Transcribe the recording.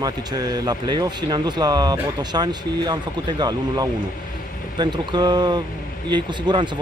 La play-off și ne-am dus la Botoșani și am făcut egal, 1-1. Pentru că ei cu siguranță vor